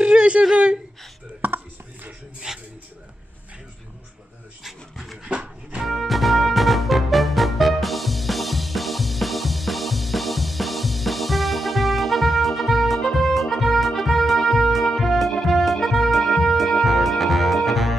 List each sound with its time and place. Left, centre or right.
0.0 s whimper: right
2.5 s a sound: centre
4.9 s dog: centre
5.2 s music: right
5.9 s music: centre